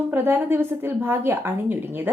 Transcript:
പ്രധാന ദിവസത്തിൽ ഭാഗ്യ അണിഞ്ഞൊരുങ്ങിയത്.